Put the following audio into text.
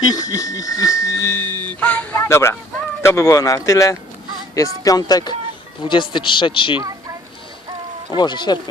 Dobra, to by było na tyle. Jest piątek, 23. O Boże, sierpień.